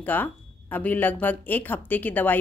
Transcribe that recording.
का। अभी लगभग एक हफ्ते की दवाई।